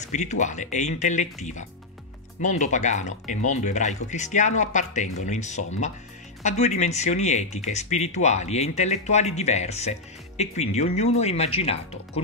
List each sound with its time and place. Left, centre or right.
0.0 s speech: left